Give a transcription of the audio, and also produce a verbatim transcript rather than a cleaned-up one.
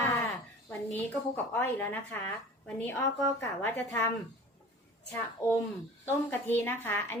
วันนี้ก็พบกับอ้ออีกแล้วนะคะ วันนี้อ้อก็กะว่าจะทำ ชะอมต้มกะทินะคะอัน